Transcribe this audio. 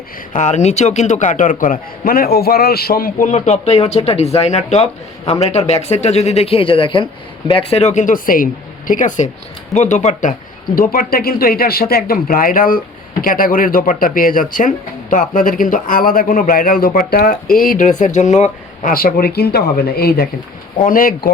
আর নিচেও কিন্তু কাটওয়ার্ক করা, মানে ওভারঅল সম্পূর্ণ টপটাই হচ্ছে একটা ডিজাইনার টপ। আমরা এটার ব্যাক সাইডটা যদি দেখি, এই যে দেখেন ব্যাক সাইডেও কিন্তু সেম, ঠিক আছে। দোপাট্টা, দোপাট্টা কিন্তু এটার সাথে একদম ব্রাইডাল ক্যাটাগরির দোপাট্টা পেয়ে যাচ্ছেন। তো আপনাদের কিন্তু আলাদা কোনো ব্রাইডাল দোপাট্টা এই ড্রেসের জন্য আশা করি কিনতে হবে না। এই দেখেন অনেক।